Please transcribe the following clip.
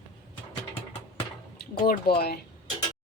Good boy.